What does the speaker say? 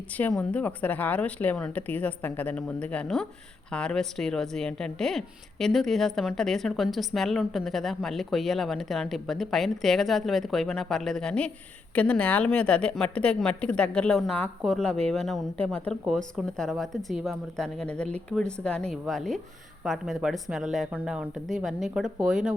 ఇచ్చే ముందు ఒకసారి హార్వెస్ట్లు ఏమైనా ఉంటే తీసేస్తాం కదండి ముందుగాను. హార్వెస్ట్ ఈరోజు ఏంటంటే ఎందుకు తీసేస్తామంటే అది వేసినప్పుడు కొంచెం స్మెల్ ఉంటుంది కదా, మళ్ళీ కొయ్యాలి అవన్నీ తినాలంటే ఇబ్బంది. పైన తీగ జాతులు అయితే కొయ్యమైనా పర్లేదు కానీ కింద నేల మీద అదే మట్టికి దగ్గరలో ఉన్న ఆకుకూరలు అవి ఏమైనా ఉంటే మాత్రం కోసుకున్న తర్వాత జీవామృతాన్ని కానీ ఏదైనా లిక్విడ్స్ కానీ ఇవ్వాలి. వాటి మీద పడి స్మెల్ లేకుండా ఉంటుంది. ఇవన్నీ కూడా పోయిన.